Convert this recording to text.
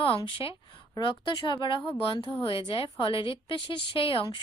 অংশে রক্ত সরবরাহ বন্ধ হয়ে যায়, ফলে হৃৎপেশির সেই অংশ।